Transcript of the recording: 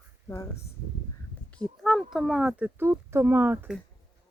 Зараз. Такі там томати, тут томати.